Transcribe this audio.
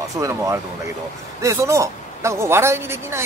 そういうのもあると思うんだけど。で、その、なんかこう笑いにできない。